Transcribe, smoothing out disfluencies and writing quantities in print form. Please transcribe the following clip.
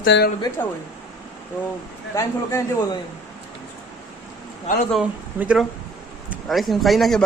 અત્યારે આપણે બેઠા હોય તો ટાઈમ થોડો કઈ દેવો જોઈએ. હાલો તો મિત્રો, આઈસ્ક્રીમ ખાઈ નાખીએ.